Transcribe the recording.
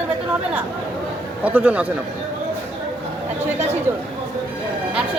বেতন হবে না। কতজন আছেন আপনি? 181 জন। 100।